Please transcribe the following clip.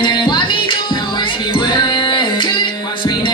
Why me do Now watch me whip, watch me.